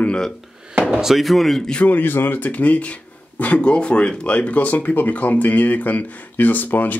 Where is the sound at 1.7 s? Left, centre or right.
Left.